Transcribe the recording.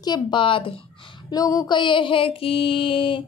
के बाद लोगों का ये है कि।